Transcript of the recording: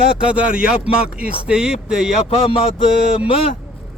Kadar yapmak isteyip de yapamadığımı.